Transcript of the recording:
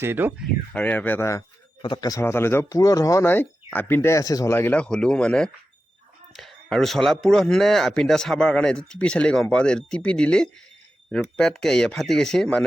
এইটো। আৰু ইয়াৰ পৰা এটা পটককৈ চলা এটা লৈ যাওঁ। পুৰঠ হোৱা নাই, আপিনটাই আছে চলাগিলাক হ'লেও মানে। আৰু চলা পুৰঠ নে আপিনটা চাবৰ কাৰণে এইটো টিপি চালে গম পোৱা যায়। এইটো টিপি দিলে এইটো পেটকে ফাটি গৈছে মানে।